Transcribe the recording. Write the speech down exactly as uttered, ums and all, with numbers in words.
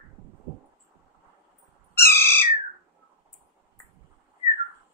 (no speech)